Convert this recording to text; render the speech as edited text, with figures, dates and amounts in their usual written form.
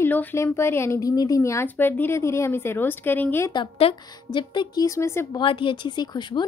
low flame पर यानी धीमी धीमी आंच पर धीरे धीरे हम इसे रोस्ट करेंगे तब तक जब तक कि इसमें से बहुत ही अच्छी सी खुशबू